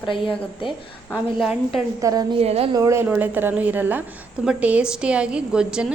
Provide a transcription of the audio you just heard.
Fry ಆಗುತ್ತೆ. ಆಮೇಲೆ ಅಂಟು ಥರನೂ ಇರಲ್ಲ, ಲೋಳೆ ಲೋಳೆ ಥರನೂ ಇರಲ್ಲ. ತುಂಬ ಟೇಸ್ಟಿಯಾಗಿ ಗೊಜ್ಜನ್ನು.